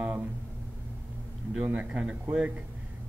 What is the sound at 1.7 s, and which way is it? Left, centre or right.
Speech, centre.